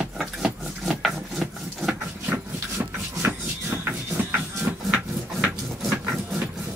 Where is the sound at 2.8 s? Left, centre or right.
Right.